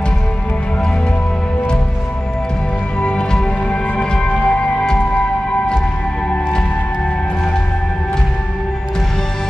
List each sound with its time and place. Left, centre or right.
3.0 s music: left